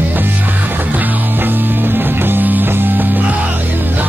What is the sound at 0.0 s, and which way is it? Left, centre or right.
Music, right.